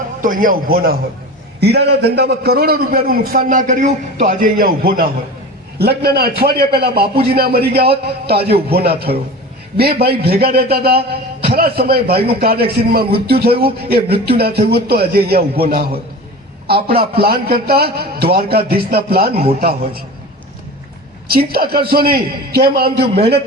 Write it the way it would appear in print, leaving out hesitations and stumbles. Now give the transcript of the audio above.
તો અહીંયા ઊભો ના હોય. હીરાના ધંધામાં કરોડો રૂપિયાનું નુકસાન ના કર્યું તો આજે અહીંયા ઊભો ના હોય. લગ્નના અઠવાડિયા પહેલા બાપુજી ના મરી ગયા હોત તો આજે ઊભો ના થયો. બે ભાઈ ભેગા રહેતા હતા, ખરા સમયે ભાઈનું કાર એક્સિડન્ટમાં મૃત્યુ થયું, એ મૃત્યુ ના થયું હોત તો આજે અહીંયા ઊભો ના હોત. આપણા પ્લાન કરતા દ્વારકાધીશના પ્લાન મોટા હોય છે. ચિંતા કરશો નહીં, કેમ આમ થયું, મહેનત.